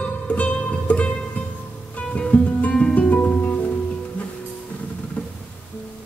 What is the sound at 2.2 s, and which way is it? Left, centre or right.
Music, left.